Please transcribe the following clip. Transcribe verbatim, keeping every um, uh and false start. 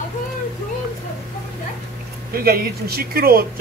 그건 잘 못하는데? 그러니까 이게 지금 십 킬로그램.